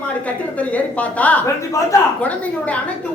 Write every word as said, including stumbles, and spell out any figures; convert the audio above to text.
மாடி கட்டிடத்துல ஏறி பார்த்தா விரட்டி பார்த்தா குழந்தைங்களுடைய அனைத்து.